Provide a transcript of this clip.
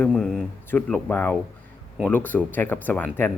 รื่องมือชุดหลบวาล์วหัวลูกสูบใช้กับสว่านแท่น